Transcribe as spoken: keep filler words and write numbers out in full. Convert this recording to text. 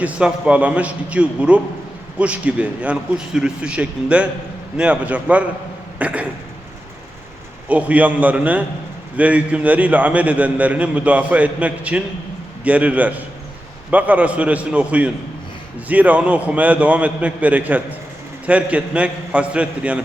Saf bağlamış iki grup kuş gibi, yani kuş sürüsü şeklinde ne yapacaklar? Okuyanlarını ve hükümleriyle amel edenlerini müdafaa etmek için gelirler. Bakara suresini okuyun. Zira onu okumaya devam etmek bereket, terk etmek hasrettir. Yani.